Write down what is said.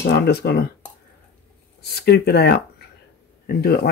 So I'm just going to scoop it out and do it like